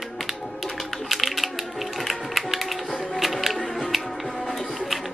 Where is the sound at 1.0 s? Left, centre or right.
Centre.